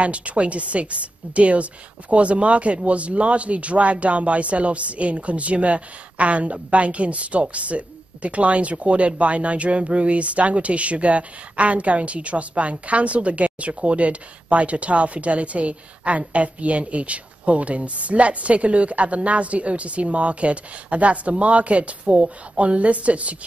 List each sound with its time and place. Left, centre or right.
0.0 s a woman's voice: right